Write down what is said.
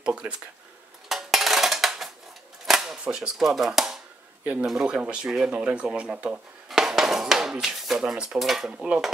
Pokrywkę. Łatwo się składa. Jednym ruchem, właściwie jedną ręką można to zrobić. Wkładamy z powrotem ulotkę.